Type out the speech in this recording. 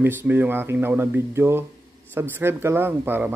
Miss mo yung aking naunang video, subscribe ka lang para.